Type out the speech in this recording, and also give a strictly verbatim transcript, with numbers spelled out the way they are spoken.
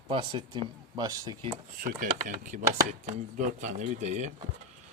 Bahsettiğim baştaki sökerken ki bahsettiğim dört tane vidayı.